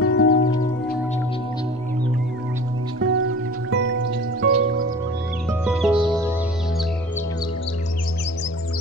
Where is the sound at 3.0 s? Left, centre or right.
Right.